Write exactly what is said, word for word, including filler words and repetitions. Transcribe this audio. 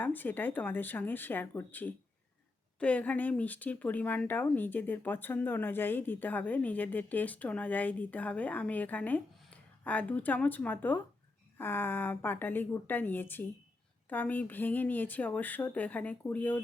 সেটাই তোমাদের সঙ্গে শেয়ার করছি। তো এখানে মিষ্টির পরিমাণটাও নিজেদের পছন্দ অনুযায়ী দিতে হবে, নিজেদের টেস্ট অনুযায়ী দিতে হবে। আমি এখানে দু চামচ মতো পাটালি গুড়টা নিয়েছি। তো আমি ভেঙে নিয়েছি অবশ্য, তো এখানে কুড়িয়েও।